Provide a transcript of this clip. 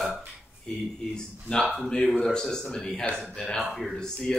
He's not familiar with our system and he hasn't been out here to see